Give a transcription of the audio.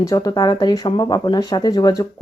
যত তাড়াতাড়ি সম্ভব আপনার সাথে যোগাযোগ।